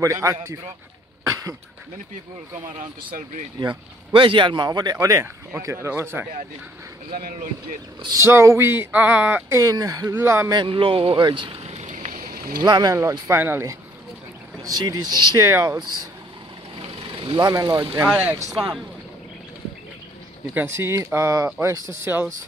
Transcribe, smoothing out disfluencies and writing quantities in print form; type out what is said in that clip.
Everybody active. Many people come around to celebrate. Yeah. Where's Yadma? Over there? Oh, there. Okay, the other side. So we are in Lamin Lodge. Lamin Lodge, finally. See these shells. Lamin Lodge. Alex, fam. You can see oyster shells.